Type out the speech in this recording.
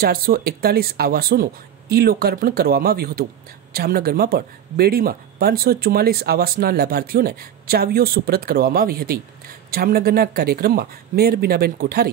441 આવાસોનું ઈ લોકાર્પણ કરવામાં આવ્યું હતું. જામનગરમાં પણ બેડીમાં 544 આવાસના લાભાર્થીઓને ચાવીઓ સુપ્રત કરવામાં આવી હતી. જામનગરના કાર્યક્રમમાં મેયર બીનાબેન કોઠારી.